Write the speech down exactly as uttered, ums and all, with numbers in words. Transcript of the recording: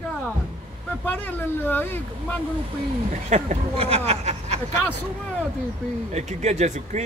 Per parere mancano pesci, e cazzo mati pesci. E chi è Gesù Cristo?